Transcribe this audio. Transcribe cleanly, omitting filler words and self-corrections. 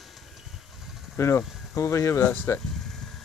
Bruno, come over here with that stick.